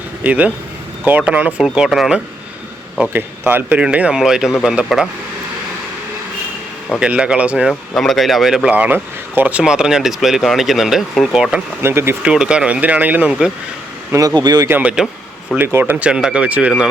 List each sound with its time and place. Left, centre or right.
0.2 s speech: centre
3.1 s speech: right; by 5.0 s centre
7.0 s speech: centre
7.7 s speech: centre
8.7 s speech: right
9.6 s speech: centre
11.8 s speech: right
12.2 s speech: centre
14.1 s a man's voice: right
14.3 s speech: right
14.7 s speech: centre
15.5 s speech: right